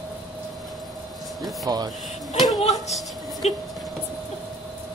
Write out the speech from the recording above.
You're fucked. I watched.